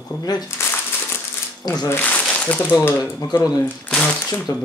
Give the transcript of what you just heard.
Округлять. Уже это было макароны 13 чем-то.